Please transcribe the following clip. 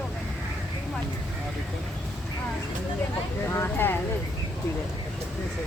ہاں، ہے نیں کیڑے۔